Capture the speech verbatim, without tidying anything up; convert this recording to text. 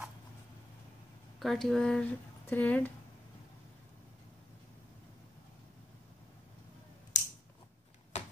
Cut your thread.